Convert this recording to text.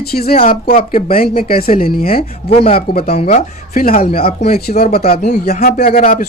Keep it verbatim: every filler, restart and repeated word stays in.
चीज़ें आपको आपके बैंक में कैसे लेनी है वो मैं आपको बताऊंगा। फिलहाल में आपको मैं एक चीज़ और बता दूं, यहाँ पे अगर आप।